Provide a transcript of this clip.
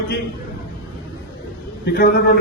ఇక్కడ ఉన్నటువంటి.